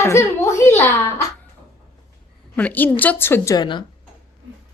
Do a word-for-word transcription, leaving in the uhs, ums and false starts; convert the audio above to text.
মহিলা। মানে ইজ্জত সহ্য হয় না।